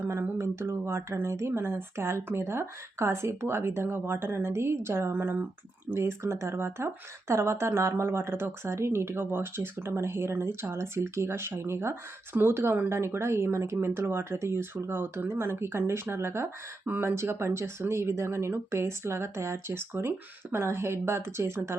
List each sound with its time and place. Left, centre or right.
0.1 s speech: right
5.1 s speech: right
5.9 s speech: right
16.8 s speech: right